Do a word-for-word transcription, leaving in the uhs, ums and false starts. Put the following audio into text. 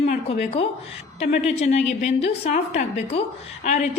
ಮಾಡ್ಕೋಬೇಕು. ಟೊಮೆಟೊ ಚೆನ್ನಾಗಿ ಬೆಂದು ಸಾಫ್ಟ್ ಆಗಬೇಕು. ಆ ರೀತಿ.